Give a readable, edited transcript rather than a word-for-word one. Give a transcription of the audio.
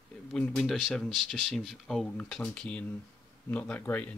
Windows 7 just seems old and clunky and not that great.